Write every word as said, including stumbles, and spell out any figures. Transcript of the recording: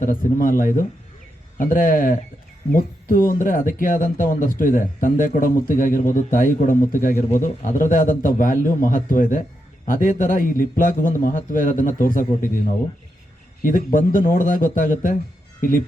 ಥರ ಸಿನಿಮಾ ಅಲ್ಲ ಇದು. ಅಂದರೆ ಮುತ್ತು ಅಂದರೆ ಅದಕ್ಕೆ ಆದಂಥ ಒಂದಷ್ಟು ಇದೆ. ತಂದೆ ಕೊಡೋ ಮುತ್ತಿಗಾಗಿರ್ಬೋದು, ತಾಯಿ ಕೊಡೋ ಮುತ್ತಿಗಾಗಿರ್ಬೋದು, ಅದರದೇ ಆದಂಥ ವ್ಯಾಲ್ಯೂ, ಮಹತ್ವ ಇದೆ. ಅದೇ ಥರ ಈ ಲಿಪ್ಲಾಕ್ಗೊಂದು ಮಹತ್ವ ಇರೋದನ್ನು ತೋರ್ಸಕ್ಕೆ ಕೊಟ್ಟಿದ್ದೀವಿ ನಾವು. ಇದಕ್ಕೆ ಬಂದು ನೋಡಿದಾಗ ಗೊತ್ತಾಗುತ್ತೆ ಈ ಲಿಪ್.